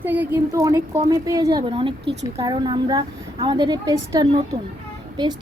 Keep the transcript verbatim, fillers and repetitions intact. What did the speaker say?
থেকে কিন্তু অনেক কমে পেয়ে যাবেন অনেক কিছু, কারণ আমরা আমাদের এই পেজটা নতুন পেজ।